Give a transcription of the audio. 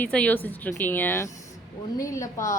சீரியஸாக யோசிச்சுட்டு இருக்கீங்க? ஒன்றும் இல்லைப்பா.